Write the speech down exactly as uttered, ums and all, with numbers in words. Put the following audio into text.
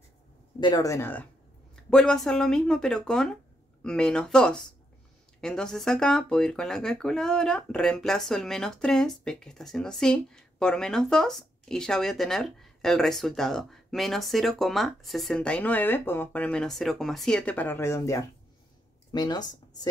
De la ordenada. Vuelvo a hacer lo mismo, pero con menos dos. Entonces acá puedo ir con la calculadora, reemplazo el menos tres, ves que está haciendo así, por menos dos y ya voy a tener el resultado. Menos cero coma sesenta y nueve, podemos poner menos cero coma siete para redondear. Menos